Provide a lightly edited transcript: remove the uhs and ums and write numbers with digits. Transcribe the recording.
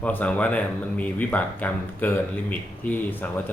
เพราะสังวัตเนี่ยมันมีวิบากกรรมเกิน limit ที่สังวัตจะ